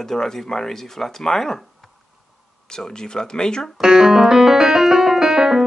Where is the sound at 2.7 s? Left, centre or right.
Centre.